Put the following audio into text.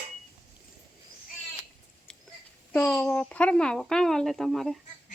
તો ફરમાવો, કાં હાલે તમારે?